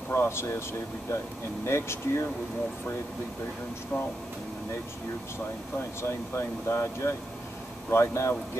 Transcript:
Process every day. And next year, we want Fred to be bigger and stronger. And the next year, the same thing. Same thing with IJ. Right now, with